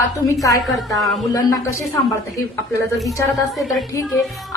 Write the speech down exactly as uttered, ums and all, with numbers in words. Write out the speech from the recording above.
तुम्ही काय करता, मुलांना कसे सांभाळता, हे आपल्याला जर विचारत असते तर ठीक आहे.